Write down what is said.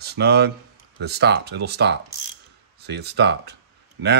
Snug, it stops, it'll stop. See, it stopped. Now.